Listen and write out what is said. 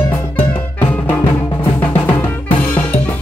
(no speech)